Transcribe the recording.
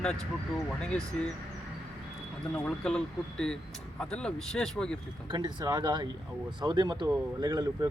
ಹಚ್ಬಿಟ್ಟು ಒಣಗಿಸಿ ಅದನ್ನು ಒಳಕಲ್ಲಲ್ಲಿ ಕುಟ್ಟಿ ಅದೆಲ್ಲ ವಿಶೇಷವಾಗಿರ್ತಿತ್ತು. ಖಂಡಿತ ಸರ್. ಆಗ ಅವು ಸೌದೆ ಮತ್ತು ಒಲೆಗಳಲ್ಲಿ ಉಪಯೋಗ.